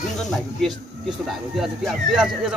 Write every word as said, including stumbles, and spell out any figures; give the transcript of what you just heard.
गुन्जन भाइको केस त्यस्तो भएको थियो। आज त्यो त्यो आज।